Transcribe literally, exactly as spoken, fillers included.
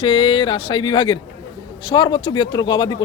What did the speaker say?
রাজশাহী বিভাগের সর্বোচ্চ বৃহত্তর গবাদি।